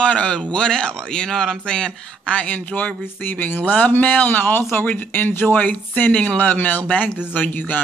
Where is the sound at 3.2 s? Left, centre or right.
Left.